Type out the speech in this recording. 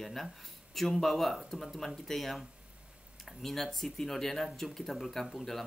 Jom bawa teman-teman kita yang minat Siti Nordiana, jom kita berkampung dalam.